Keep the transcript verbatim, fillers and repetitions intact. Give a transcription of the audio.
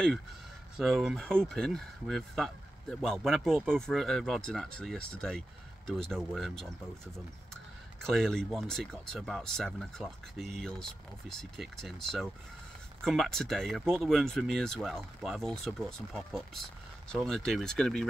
So I'm hoping with that, well, when I brought both uh, rods in actually yesterday, there was no worms on both of them. Clearly, once it got to about seven o'clock, the eels obviously kicked in. So come back today. I brought the worms with me as well, but I've also brought some pop-ups. So what I'm gonna do is gonna be